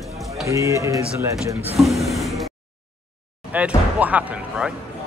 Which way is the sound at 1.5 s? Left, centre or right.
Right.